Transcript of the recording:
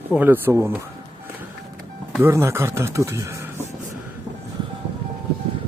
Огляд салону. Дверна карта тут є.